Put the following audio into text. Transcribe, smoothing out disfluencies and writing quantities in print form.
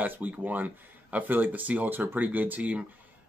Week 1. I feel like the Seahawks are a pretty good team.